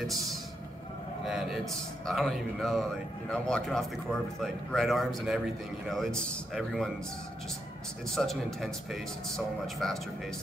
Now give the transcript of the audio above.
I don't even know, like, you know, I'm walking off the court with like red arms and everything, you know, it's such an intense pace. It's so much faster pace.